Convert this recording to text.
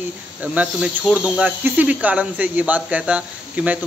मैं तुम्हें छोड़ दूंगा, किसी भी कारण से ये बात कहता कि मैं।